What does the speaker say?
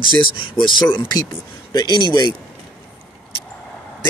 Exist with certain people. But anyway,